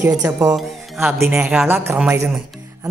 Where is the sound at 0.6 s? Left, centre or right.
Centre.